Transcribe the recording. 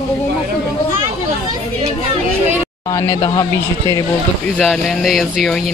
Tane daha bijuteri bulduk. Üzerlerinde yazıyor yine.